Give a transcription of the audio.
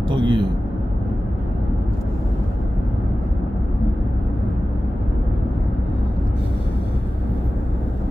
거기요.